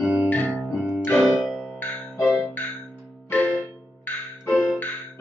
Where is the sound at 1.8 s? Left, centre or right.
Left.